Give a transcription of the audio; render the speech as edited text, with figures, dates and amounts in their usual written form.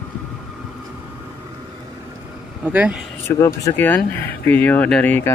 Oke, cukup sekian video dari